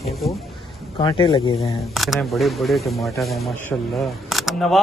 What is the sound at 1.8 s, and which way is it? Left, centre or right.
Speech, centre.